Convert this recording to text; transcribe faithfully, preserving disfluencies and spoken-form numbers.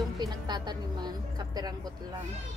Yung pinagtataniman, kapiranggot lang.